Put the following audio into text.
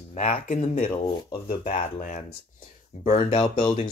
Smack in the middle of the Badlands. Burned out buildings.